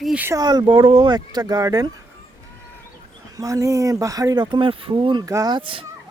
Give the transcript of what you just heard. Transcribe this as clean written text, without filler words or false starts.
বিশাল বড় একটা গার্ডেন, মানে বাহারি রকমের ফুল গাছ।